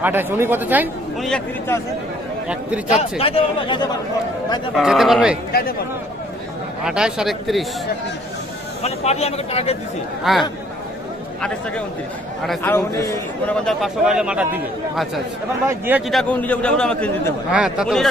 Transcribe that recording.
28। উনি কত চাই? উনি 31 আছে। 31 চাচ্ছে। যাইতে পারবে, যাইতে পারবে, যাইতে পারবে। যেতে পারবে? যাইতে পারবে। 28 আর 31। মানে পার্টি আমাকে টার্গেট দিছে। হ্যাঁ। 28 থেকে 29। 28 থেকে আর উনি 29। মনে করেন 500 বাইলে মাটা দিবে। আচ্ছা আচ্ছা। এখন ভাই যে যেটা করুন নিজে ওটা করে আমাকে কিনে দিতে হয়। হ্যাঁ, তা তো। উনি।